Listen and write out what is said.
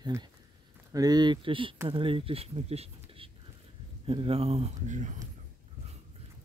Hare Krishna Hare Krishna Krishna Krishna Ram Ram.